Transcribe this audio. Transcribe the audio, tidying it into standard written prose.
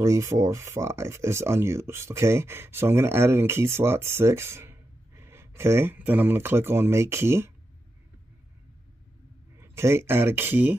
3, 4, 5 is unused. Okay, so I'm going to add it in key slot 6. Okay, then I'm going to click on make key. Okay, add a key.